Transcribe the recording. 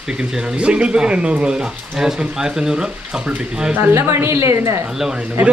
പിക്കിന് ചെയ്യാനാണെങ്കിൽ സിംഗിൾ പിക്കിന് 800 രൂപ. ഏകദേശം 1500 രൂപ കപ്പിൾ പിക്ക് ചെയ്യാൻ. നല്ല പണിയില്ലേ ഇതിന്? നല്ല പണിയുണ്ട്.